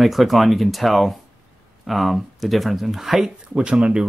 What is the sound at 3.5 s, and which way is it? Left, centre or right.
Speech, right.